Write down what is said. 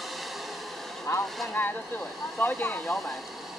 好，像刚才就四稳，收一点点油门。